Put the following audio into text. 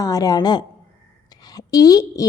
ആരാണ്? E.